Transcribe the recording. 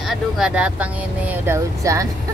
Aduh, nggak datang ini, udah hujan.